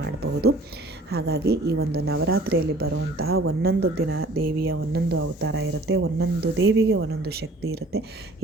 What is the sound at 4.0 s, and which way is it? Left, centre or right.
A woman's voice, right.